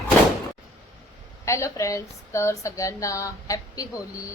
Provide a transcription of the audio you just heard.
Hello friends, तर सगळ्यांना happy Holy.